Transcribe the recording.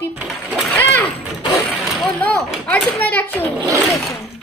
Ah! Oh no! Arjun might actually win this one.